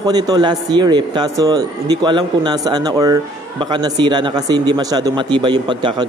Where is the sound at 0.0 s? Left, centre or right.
Centre.